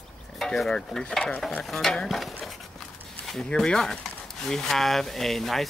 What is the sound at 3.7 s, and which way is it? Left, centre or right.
Stir, centre.